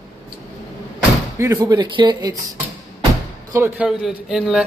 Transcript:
Beautiful bit of kit. It's color-coded inlet